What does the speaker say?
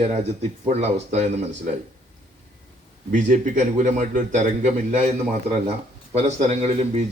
രാജ്യത്ത് ഇപ്പോഴുള്ള അവസ്ഥ എന്ന് മനസ്സിലായി. ബിജെപിക്ക് അനുകൂലമായിട്ടുള്ളൊരു തരംഗമില്ല എന്ന് മാത്രമല്ല, പല സ്ഥലങ്ങളിലും.